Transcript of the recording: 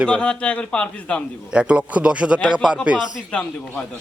10,000 টাকা করে per piece দাম দিব। 1,10,000 টাকা per piece. Per piece দাম দিব ভাই।